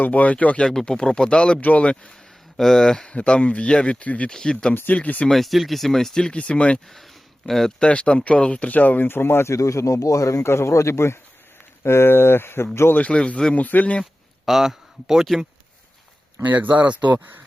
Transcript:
В багатьох якби попропадали бджоли. Там є відхід, там стільки сімей, стільки сімей, стільки сімей. Теж там вчора зустрічав інформацію, дивився одного блогера, він каже, вроді би бджоли йшли в зиму сильні, а потім, як зараз, то